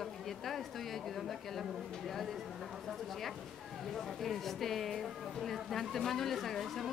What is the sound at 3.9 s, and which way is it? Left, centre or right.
A woman's voice, centre.